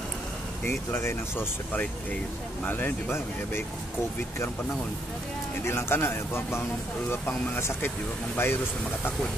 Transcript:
Hingi talaga kayo ng sauce separate. Eh, malay, di ba? May COVID karong panahon. Hindi lang kana, iba pang mga sakit, iba pang virus na makatakod.